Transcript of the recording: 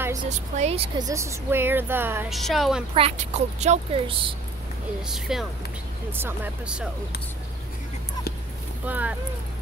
This place because this is where the show Impractical Jokers is filmed in some episodes. But